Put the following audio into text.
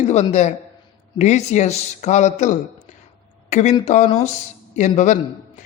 வந்த டீசியஸ் காலத்தில் குவிந்தானோஸ் என்பவன்.